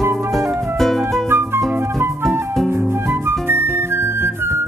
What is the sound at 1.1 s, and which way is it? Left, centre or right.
Music, right.